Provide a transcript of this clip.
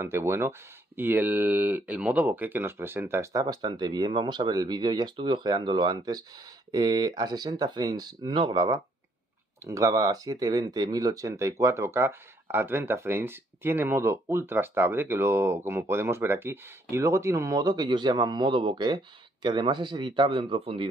Bueno y el modo bokeh que nos presenta está bastante bien. Vamos a ver el vídeo, ya estuve ojeándolo antes. A 60 frames no graba, graba a 720 1084K a 30 frames. Tiene modo ultra estable, que como podemos ver aquí, y luego tiene un modo que ellos llaman modo bokeh, que además es editable en profundidad.